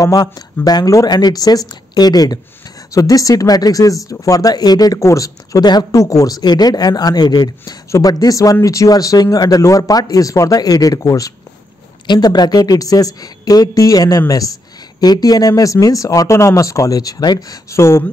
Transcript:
Bangalore, and it says aided. So this seat matrix is for the aided course. So they have two course, aided and unaided. So but this one which you are showing at the lower part is for the aided course. In the bracket it says ATNMS. ATNMS means autonomous college, right? So